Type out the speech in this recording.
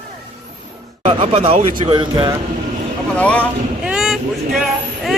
아빠 나오게 찍어 이렇게. 아빠 나와. 응. 보여줄게.